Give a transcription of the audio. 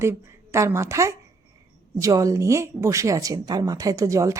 তার মাথায় জল নিয়ে বসে আছেন। তার মাথায় তো জল।